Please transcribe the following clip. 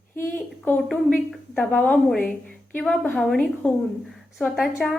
ही कौटुंबिक दबावामुळे किंवा भावनिक होऊन स्वतःच्या.